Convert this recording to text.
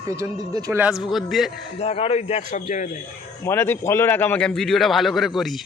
পেছন দিক দিয়ে চলে আসবো কোথ দিয়ে। দেখ আর ওই দেখ সব জায়গায় দেখ। মনে তুই ফলো রাখ আমাকে, আমি ভিডিওটা ভালো করে করি।